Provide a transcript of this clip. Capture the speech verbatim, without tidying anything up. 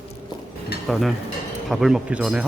일단은 밥을 먹기 전에.